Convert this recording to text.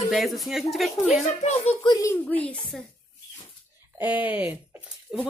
10 assim, a gente vai comendo. Quem já provou com linguiça? É. Eu vou